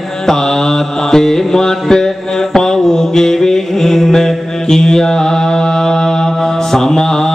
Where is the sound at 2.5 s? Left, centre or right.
Centre.